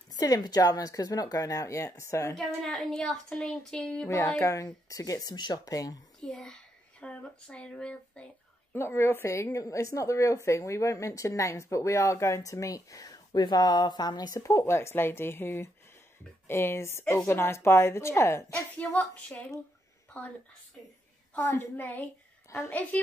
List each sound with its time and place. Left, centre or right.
0.1 s a woman's voice: left
2.3 s speech: centre
4.4 s speech: left
6.2 s speech: centre
8.7 s a woman's voice: left
18.8 s a woman's voice: left
21.4 s a woman's voice: left